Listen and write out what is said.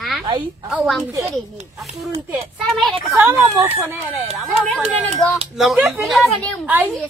Ayi. Ɔ wa muso de ye ne ye. A furu tɛ. Sarama yɛrɛ tɛ ka Sarama m'o fɔ ne ɲɛna yɛrɛ. A m'o fɔ ne Sarama e tun tɛ ne dɔn. Ne yɛrɛ ne ye muso ye.